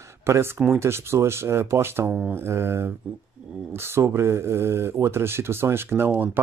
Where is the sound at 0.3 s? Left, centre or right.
Right.